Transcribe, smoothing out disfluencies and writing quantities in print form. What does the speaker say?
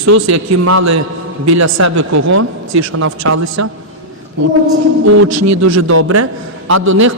Ісус, які мали біля себе кого? Ці, що навчалися? Учні, дуже добре. А до них